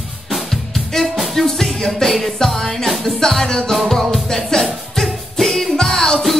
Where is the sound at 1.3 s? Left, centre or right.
Centre.